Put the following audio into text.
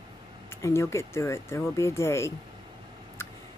And you'll get through it. There will be a day.